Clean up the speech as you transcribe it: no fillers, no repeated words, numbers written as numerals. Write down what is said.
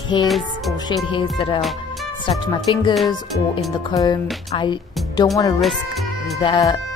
Hairs or shed hairs that are stuck to my fingers or in the comb. I don't want to risk the